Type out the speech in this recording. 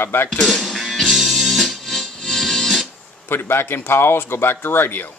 Right back to it. Put it back in pause, go back to radio.